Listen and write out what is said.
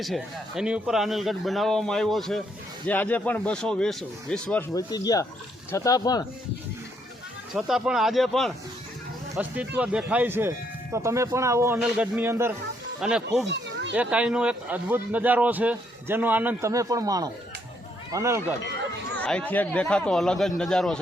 છે એની ઉપર અનલગઢ બનાવવામાં આવ્યો છે, જે આજે પણ 220 વર્ષ વીતી ગયા છતાં પણ આજે પણ અસ્તિત્વ દેખાય છે. તો તમે પણ આવો અનલગઢની અંદર અને ખૂબ એક અહીંનો એક અદ્ભુત નજારો છે, જેનો આનંદ તમે પણ માણો. અનલગઢ અહીંથી એક દેખાતો અલગ જ નજારો છે.